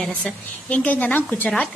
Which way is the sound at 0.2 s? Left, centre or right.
Left.